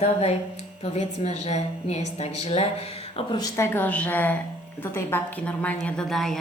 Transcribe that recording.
Powiedzmy, że nie jest tak źle. Oprócz tego, że do tej babki normalnie dodaję.